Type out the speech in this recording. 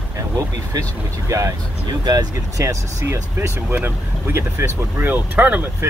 And we'll be fishing with you guys. You guys get a chance to see us fishing with them. We get to fish with real tournament fish.